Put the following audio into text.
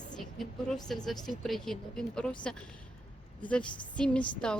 Всіх. Він боровся за всю країну, він боровся за всі міста.